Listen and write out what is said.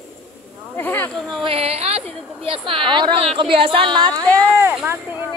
Aku nge-WA sih itu kebiasaan. Orang kebiasaan mati, mati ini.